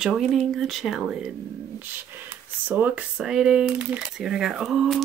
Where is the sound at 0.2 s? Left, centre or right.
Centre.